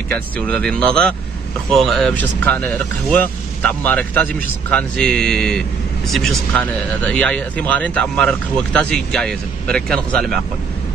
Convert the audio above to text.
Kan nessiwer da di Nnaḍur, rexxu, mamec as-qqaren, lqehwa tɛemmar ktar zi mamec as-qqaren, zi mamec as-qqaren, timɣarin tɛemmar lqehwa ktar zi irgazen. Mara kan nexzar lmeɛqul.